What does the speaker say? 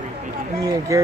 Me and Gary.